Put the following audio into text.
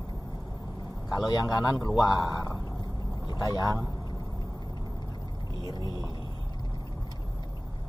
Kalau yang kanan keluar, kita yang kiri.